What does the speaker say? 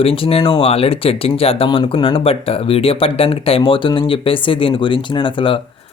గురించి నేను ఆల్రెడీ చర్చింగ్ చేద్దాం అనుకున్నాను. బట్ వీడియో పడడానికి టైం అవుతుందని చెప్పేసి దీని గురించి నేను అసలు.